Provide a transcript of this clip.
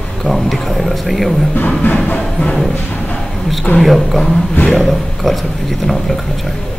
काम दिखाएगा। सही हो गया। और इसको भी आप कम ज़्यादा कर सकते हैं जितना आप रखना चाहें।